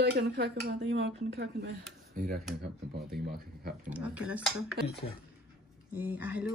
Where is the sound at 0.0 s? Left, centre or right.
Right.